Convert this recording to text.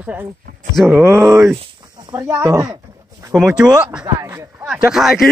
Trời ơi. Con măng chúa. Chắc 2 kg.